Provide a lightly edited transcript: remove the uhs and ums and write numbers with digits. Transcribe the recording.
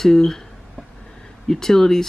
To utilities.